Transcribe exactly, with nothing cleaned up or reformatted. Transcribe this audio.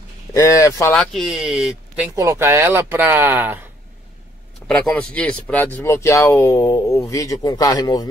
É, falar que tem que colocar ela pra, pra como se diz, pra desbloquear o, o vídeo com o carro em movimento.